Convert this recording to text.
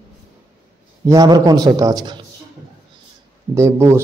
यहाँ पर कौन सोता आजकल? देबू।